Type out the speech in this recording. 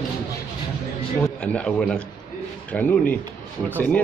أنا أولا قانوني، وثانيا.